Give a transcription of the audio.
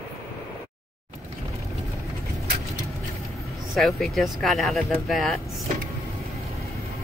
Sophie just got out of the vet's.